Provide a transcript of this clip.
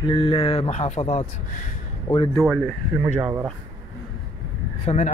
للمحافظات وللدول المجاورة. فمن.